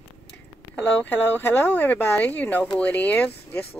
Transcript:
Hello, hello, hello, everybody. You know who it is. Just